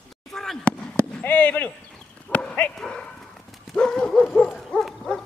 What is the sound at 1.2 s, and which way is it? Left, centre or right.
Basketball bounce, centre.